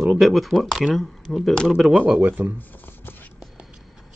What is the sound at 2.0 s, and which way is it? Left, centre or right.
Speech, right.